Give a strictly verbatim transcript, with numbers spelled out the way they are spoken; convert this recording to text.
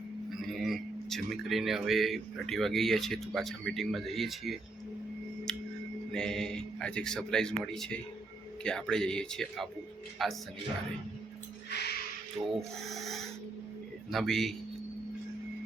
અને જમી કરીને હવે અઢી વાગી ગયા છે, તો પાછા મિટિંગમાં જઈએ છીએ. ને આજે એક સરપ્રાઈઝ મળી છે કે આપણે જઈએ છીએ આબુ આજ શનિવારે. તો એના બી.